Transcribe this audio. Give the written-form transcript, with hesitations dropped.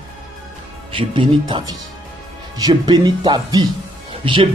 Je bénis ta vie. Je bénis ta vie. Je